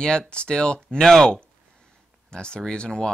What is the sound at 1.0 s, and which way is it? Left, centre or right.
Speech, centre.